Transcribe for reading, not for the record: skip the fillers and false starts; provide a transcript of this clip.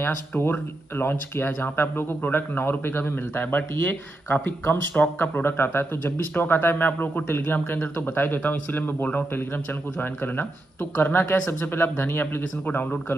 नया store launch किया है जहाँ पे आप लोगों को प्रोडक्ट 9 रुपये का भी मिलता है, बट ये काफ़ी कम स्टॉक का प्रोडक्ट आता है। तो जब भी स्टॉक आता है मैं आप लोगों को टेलीग्राम के अंदर तो बता ही देता हूँ, इसीलिए मैं बोल रहा हूँ टेलीग्राम चैनल को ज्वाइन कर लेना। तो करना क्या है, सबसे पहले आप धनी एप्लीकेशन को डाउनलोड कर।